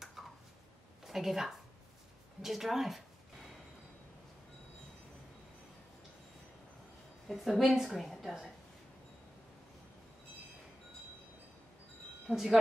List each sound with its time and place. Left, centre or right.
0.0 s a sound: centre
1.0 s a woman's voice: centre
7.2 s a woman's voice: centre
12.3 s a woman's voice: centre